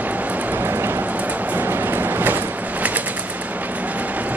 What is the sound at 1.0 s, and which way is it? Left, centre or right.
Vehicle, right.